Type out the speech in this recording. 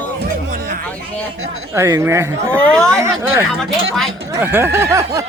เอาอีกแน่ เอาอีกแน่ โอ้ย มันจะเอามาเทศไป